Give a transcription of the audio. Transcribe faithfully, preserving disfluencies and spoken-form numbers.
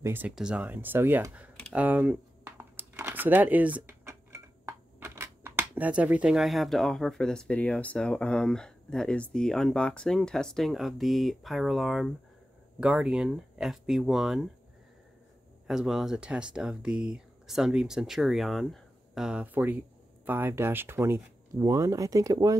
Basic design. So yeah, um, so that is, that's everything I have to offer for this video. So um, that is the unboxing, testing of the Pyrolarm Guardian F B one, as well as a test of the Sunbeam Centurion uh, forty-five dash twenty-one, I think it was.